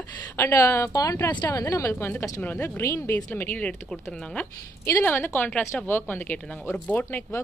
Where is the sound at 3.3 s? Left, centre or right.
Left.